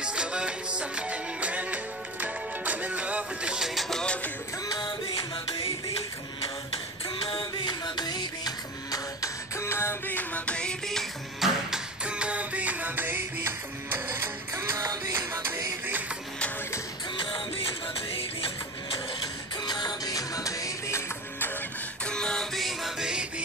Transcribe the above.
Discovering something brand new. I'm in love with the shape of you. Come on, be my baby, come on. Come on, be my baby, come on. Come on, be my baby, come on. Come on, be my baby, come on. Come on, be my baby, come on. Come on, be my baby, come on. Come on, be my baby, come on. Come on, be my baby.